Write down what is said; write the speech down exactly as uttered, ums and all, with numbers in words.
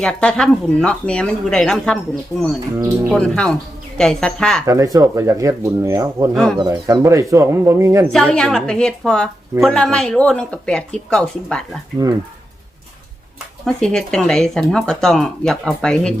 อยากจะทำบุญเนาะแม่มันอยู่ได้น้ำทำบุญกูมือนี่คนเฮาใจศรัทธา คันได้โชคก็อยากเฮ็ดบุญแหล้วคนเฮาก็ได้คันบ่ได้โชคมันบ่มีเงินสิ เจ้ายังล่ะไปเฮ็ดพอ แม่น ผลไม้โลนึงก็แปดสิบเก้าสิบบาทล่ะ อืม เฮาสิเฮ็ดจังไดซั่นเฮาก็ต้องอยากเอาไปเฮ็ด